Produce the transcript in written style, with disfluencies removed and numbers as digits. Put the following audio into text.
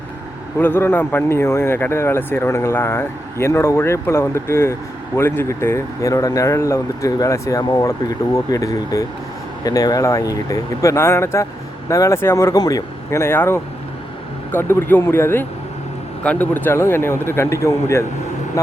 இவ்வளோ தூரம் நான் பண்ணியும் எங்கள் கடையில் வேலை செய்கிறவனுங்கெல்லாம் என்னோடய உழைப்பில் வந்துட்டு ஒளிஞ்சிக்கிட்டு, என்னோடய நிழலில் வந்துட்டு வேலை செய்யாமல் உழப்பிக்கிட்டு, ஓப்பி அடிச்சுக்கிட்டு, என்னை வேலை வாங்கிக்கிட்டு, இப்போ நான் நினச்சா நான் வேலை செய்யாமல் இருக்க முடியும். ஏன்னா யாரும் கண்டுபிடிக்கவும் முடியாது, கண்டுபிடிச்சாலும் என்னை வந்துட்டு கண்டிக்கவும் முடியாது. நான்.